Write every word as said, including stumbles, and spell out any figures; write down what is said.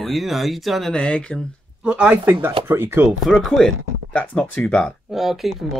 You know, you've done an egg and... Look, I think that's pretty cool. For a quid, that's not too bad. Well, keep them.